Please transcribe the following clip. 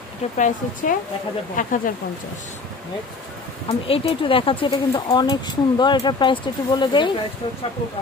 এটার প্রাইস হচ্ছে 1050। আমি এটা একটু দেখাচ্ছি, এটা কিন্তু অনেক সুন্দর। এটার প্রাইসটা একটু বলে দেই। প্রাইসটা হচ্ছে আপু।